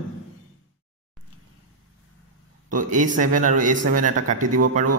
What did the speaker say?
তো এই 7 আৰু এই 7 এটা কাটি দিব পাৰোঁ।